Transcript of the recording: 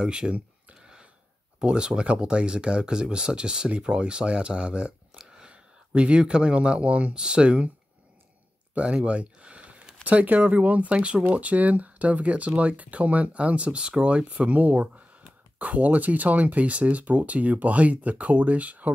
Ocean. I bought this one a couple of days ago because it was such a silly price. I had to have it. Review coming on that one soon. But anyway, take care, everyone. Thanks for watching. Don't forget to like, comment and subscribe for more quality timepieces brought to you by the Cornish.